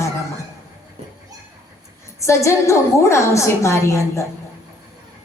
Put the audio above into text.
મારામાં, સજ્જનનો ગુણ આવશે મારી અંદર.